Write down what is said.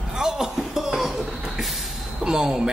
Oh, come on, man.